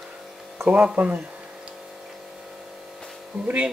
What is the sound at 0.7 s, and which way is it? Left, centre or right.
Speech, right.